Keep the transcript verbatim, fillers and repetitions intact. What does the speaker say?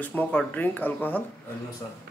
Smoke or drink alcohol? Uh, no, sir.